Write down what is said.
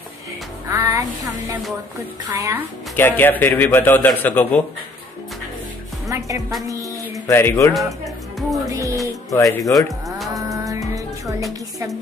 आज हमने बहुत कुछ खाया। क्या क्या फिर भी बताओ दर्शकों को। मटर पनीर, very good, पूरी, वेरी गुड, और छोले की सब्जी।